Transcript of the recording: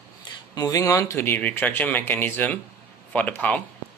Moving on to the retraction mechanism for the palm.